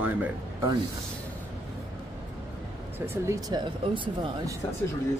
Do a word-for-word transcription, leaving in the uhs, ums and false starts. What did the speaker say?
Ml, un litre. So it's a litre of Eau Sauvage. Ça, c'est joli.